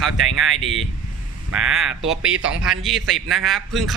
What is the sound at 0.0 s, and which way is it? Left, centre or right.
Speech, centre.